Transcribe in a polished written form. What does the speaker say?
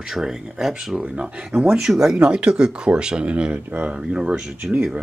Portraying it. Absolutely not. And once you know, I took a course in a University of Geneva.